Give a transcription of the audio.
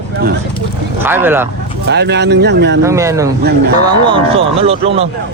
ขายไปละ ขายแม่หนึ่งยังแม่หนึ่ง ทั้งแม่หนึ่ง ยังแม่ แต่ว่าง่วงส่งมันลดลงเนาะ